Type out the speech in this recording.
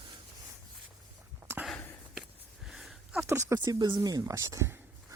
А в Трускавці без змін, бачите.